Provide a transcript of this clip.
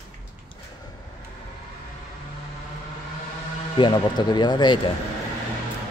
Qui hanno portato via la rete.